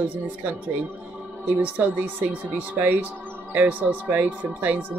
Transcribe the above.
In this country. He was told these things would be sprayed, aerosol sprayed from planes and